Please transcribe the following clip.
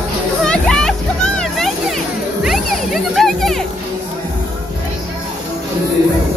Come on, guys, come on, make it! Make it! You can make it!